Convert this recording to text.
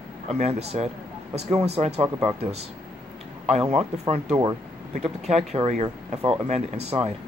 Amanda said. Let's go inside and talk about this. I unlocked the front door, picked up the cat carrier, and followed Amanda inside.